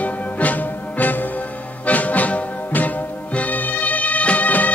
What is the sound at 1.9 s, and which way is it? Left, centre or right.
Music, left.